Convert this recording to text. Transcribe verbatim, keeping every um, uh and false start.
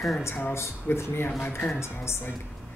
Parents' house with me at my parents' house. Like,